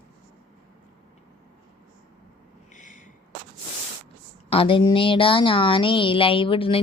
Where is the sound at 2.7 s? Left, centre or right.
Left.